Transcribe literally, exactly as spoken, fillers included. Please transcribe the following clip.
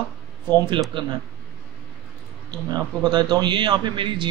Form fill up करना है। तो मैं आपको बता देता हूँ, ये यहाँ पे मेरी।